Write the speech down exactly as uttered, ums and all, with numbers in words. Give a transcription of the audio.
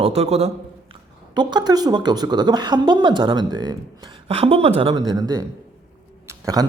어떨 거다? 똑같을 수밖에 없을 거다. 그럼 한 번만 잘하면 돼. 한 번만 잘하면 되는데, 자, 간다.